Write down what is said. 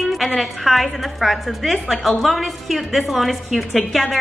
And then it ties in the front. So this like alone is cute, this alone is cute together.